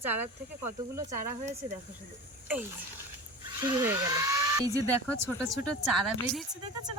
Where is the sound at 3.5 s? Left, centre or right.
Centre.